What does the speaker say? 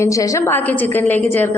ശേഷം ബാക്കി ചിക്കനിലേക്ക് ചേർക്കുന്ന.